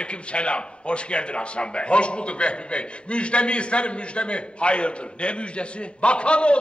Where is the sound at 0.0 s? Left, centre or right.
Left.